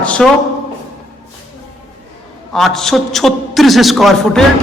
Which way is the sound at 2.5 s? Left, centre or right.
Centre.